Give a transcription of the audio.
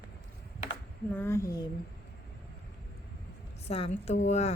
หน้าเหม สามตัว